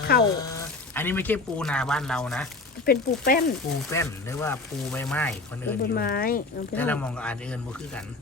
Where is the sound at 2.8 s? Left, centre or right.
Left.